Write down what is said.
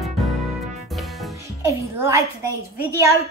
If you like today's video,